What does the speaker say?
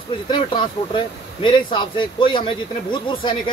जितने भी ट्रांसपोर्टर है, मेरे हिसाब से कोई हमें जितने भूतपूर्व सैनिक है।